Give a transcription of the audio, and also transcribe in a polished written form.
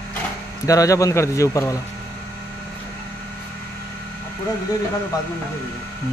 दरवाज़ा बंद कर दीजिए ऊपर वाला। पूरा वीडियो दिखा दो, बाद में मुझे।